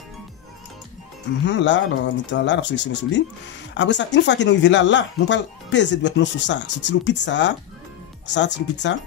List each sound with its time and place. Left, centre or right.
1.4 s speech: left